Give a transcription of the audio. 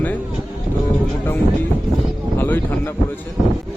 তো মোটামুটি ভালোই ঠান্ডা পড়েছে।